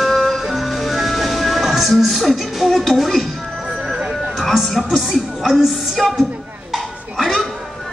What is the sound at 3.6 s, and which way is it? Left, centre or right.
Music, right.